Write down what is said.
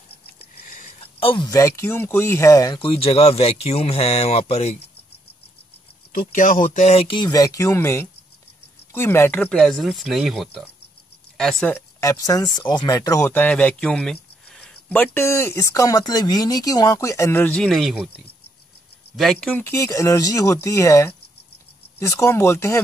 अब वैक्यूम कोई है, कोई जगह वैक्यूम है वहाँ पर, तो क्या होता है कि वैक्यूम में कोई मैटर प्रेजेंस नहीं होता, ऐसा absence of matter होता है वैक्यूम में। बट इसका मतलब ये नहीं कि वहाँ कोई एनर्जी नहीं होती। वैक्यूम की एक एनर्जी होती है जिसको हम बोलते हैं।